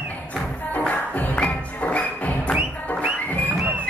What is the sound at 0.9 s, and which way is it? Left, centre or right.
Music, left.